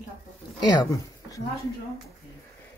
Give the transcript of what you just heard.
Ich hab ihn. Du hast ihn schon? Okay.